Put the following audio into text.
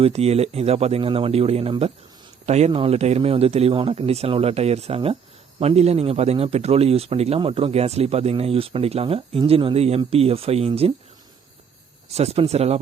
27 இதாக பார்த்தீங்கன்னா அந்த வண்டியுடைய நம்பர். டயர் 4 டயருமே வந்து தெளிவான கண்டிஷனில் உள்ள டயர்ஸாங்க. வண்டியில் நீங்கள் பார்த்தீங்கன்னா பெட்ரோலும் யூஸ் பண்ணிக்கலாம் மற்றும் கேஸ்லேயும் பார்த்தீங்கன்னா யூஸ் பண்ணிக்கலாங்க. இன்ஜின் வந்து MPFI engine. சஸ்பென்சரெல்லாம்.